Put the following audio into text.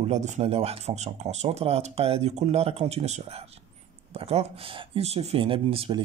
ولا ضفنا لها واحد fonction constante، راه تبقى هذه كلها راه continue sur R, d'accord? Il suffit هنا بالنسبة.